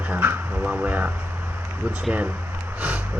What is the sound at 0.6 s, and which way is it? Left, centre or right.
Speech, centre.